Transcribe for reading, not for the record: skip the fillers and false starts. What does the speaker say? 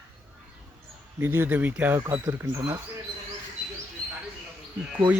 நிதியுதவிக்காக காத்திருக்கின்றனர். இக்கோயில்.